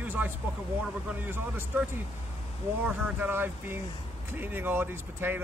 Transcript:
Use ice bucket water. We're going to use all this dirty water that I've been cleaning all these potatoes.